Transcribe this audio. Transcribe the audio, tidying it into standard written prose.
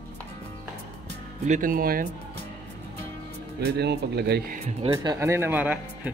Ulitin mo ngayon. Ulitin mo paglagay. Ulit sa, ano yun, Amara?